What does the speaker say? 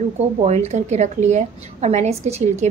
को बॉईल करके रख लिया है और मैंने इसके छिलके।